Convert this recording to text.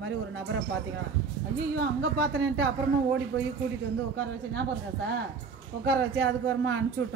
மாதிரி ஒரு நபரை பார்த்தீங்கன்னா, ஐயோ அங்கே பார்த்தனேன்ட்டு அப்புறமா ஓடி போய் கூட்டிகிட்டு வந்து உட்கார வச்சு, ஞாபகம் இருக்கா சார்? உட்கார வச்சு அதுக்கப்புறமா அனுப்பிச்சி விட்டோம்.